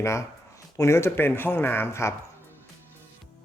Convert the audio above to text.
นะตรงนี้ก็จะเป็นห้องน้ำครับ